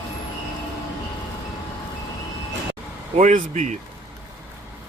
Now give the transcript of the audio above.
ОСБ.